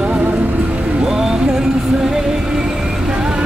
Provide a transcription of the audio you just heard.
我跟随。